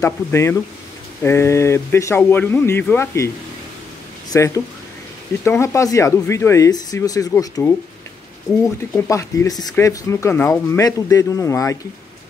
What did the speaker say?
Tá podendo deixar o óleo no nível aqui, certo? Então, rapaziada, o vídeo é esse. Se vocês gostou, curte, compartilha, se inscreve no canal, mete o dedo no like.